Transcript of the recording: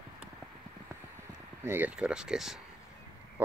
Még egy kör, az kész.